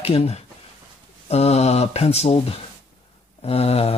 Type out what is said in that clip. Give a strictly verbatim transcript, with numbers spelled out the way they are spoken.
Uh, penciled uh,